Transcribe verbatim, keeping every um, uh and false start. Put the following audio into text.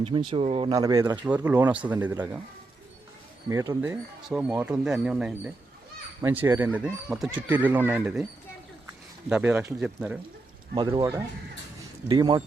ఇంచుమించు నలభై ఐదు లక్షల వరకు లోన్ వస్తుందండి. ఇదిలాగా మీటర్ ఉంది, సో మోటార్ ఉంది, అన్నీ ఉన్నాయండి. మంచి ఏరియా అండి ఇది. మొత్తం చుట్టూ ఇల్లులు ఉన్నాయండి. ఇది డెబ్బై లక్షలు చెప్తున్నారు. మధురవాడ డీమార్ట్.